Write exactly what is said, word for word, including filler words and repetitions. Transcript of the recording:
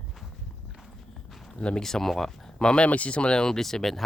Lamig sa mukha. Mamaya magsisimula yung Blitz event.